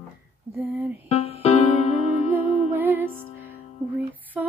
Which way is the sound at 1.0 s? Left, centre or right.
Left.